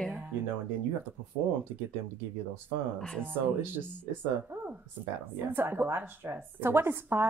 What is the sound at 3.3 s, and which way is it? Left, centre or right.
Speech, right.